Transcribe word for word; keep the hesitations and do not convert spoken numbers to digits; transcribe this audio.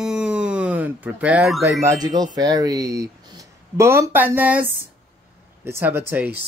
Prepared by Magical Fairy. Boom, panes! Let's have a taste.